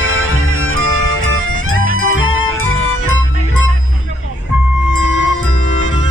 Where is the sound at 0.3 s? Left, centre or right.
Left.